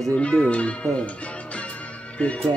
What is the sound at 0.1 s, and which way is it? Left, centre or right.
Speech, left.